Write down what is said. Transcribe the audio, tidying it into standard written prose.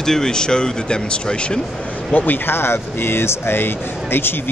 Do is show the demonstration. What we have is a HEVC